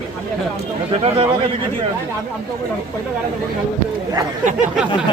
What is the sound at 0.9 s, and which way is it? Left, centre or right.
Speech, right.